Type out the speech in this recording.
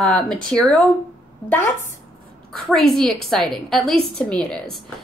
material, that's crazy exciting. At least to me it is.